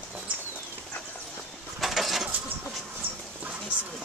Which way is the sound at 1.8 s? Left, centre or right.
Centre.